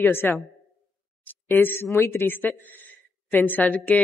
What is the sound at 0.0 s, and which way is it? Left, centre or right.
A woman's voice, left.